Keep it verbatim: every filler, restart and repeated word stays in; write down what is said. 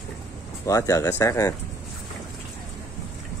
Quá trời cảnh sát ha.